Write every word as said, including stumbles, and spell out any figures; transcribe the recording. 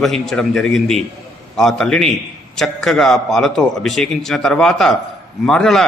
నిర్వహించడం జరిగింది. ఆ తల్లిని చక్కగా పాలతో అభిషేకించిన తర్వాత మరల.